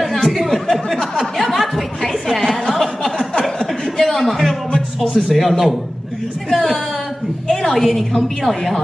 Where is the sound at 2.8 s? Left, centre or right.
Centre.